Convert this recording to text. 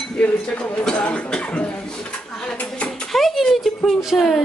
Y Lucha, ¿cómo está? Hi, you little princess.